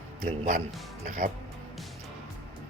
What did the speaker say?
1 วันนะครับ